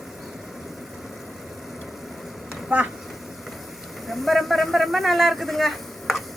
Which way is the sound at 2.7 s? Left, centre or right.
Centre.